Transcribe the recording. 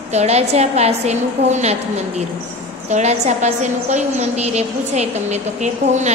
તળાજા પાસેનું ભવનાથ મંદિર. તળાજા પાસેનું કયું મંદિર એ પૂછાય તમને તો કે ભવનાથ.